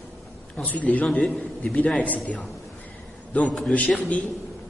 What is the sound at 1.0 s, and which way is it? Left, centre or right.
Speech, centre.